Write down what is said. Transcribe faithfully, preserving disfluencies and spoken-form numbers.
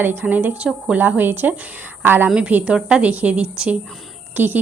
আর এখানে দেখছো খোলা হয়েছে, আর আমি ভেতরটা দেখিয়ে দিচ্ছি কি কি।